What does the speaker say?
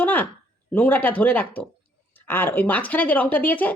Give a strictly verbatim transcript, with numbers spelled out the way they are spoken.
না, নোংরাটা ধরে রাখতো। আর ওই মাঝখানে যে রঙটা দিয়েছে।